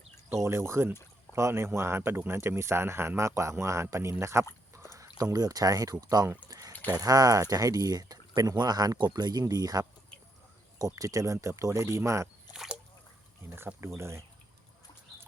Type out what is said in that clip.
โตเร็วขึ้น เพราะในหัวอาหารปลาดุกนั้นจะมีสารอาหารมากกว่าหัวอาหารปลานิลนะครับ ต้องเลือกใช้ให้ถูกต้อง แต่ถ้าจะให้ดีเป็นหัวอาหารกบเลยยิ่งดีครับ กบจะเจริญเติบโตได้ดีมาก นี่นะครับดูเลย